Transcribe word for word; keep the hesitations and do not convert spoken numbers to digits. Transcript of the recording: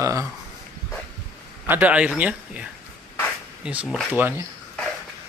Ada airnya ya. Ini sumur tuanya.